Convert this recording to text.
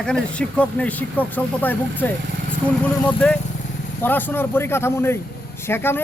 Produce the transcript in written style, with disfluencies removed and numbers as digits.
এখানে শিক্ষক নেই, শিক্ষক স্বল্পতায় ভুগছে, স্কুলগুলোর মধ্যে পড়াশোনার পরিকাঠামো নেই। সেখানে।